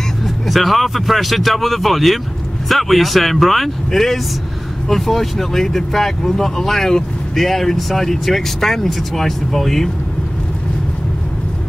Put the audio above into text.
So half the pressure, double the volume. Is that what you're saying, Brian? It is. Unfortunately, the bag will not allow the air inside it to expand to twice the volume.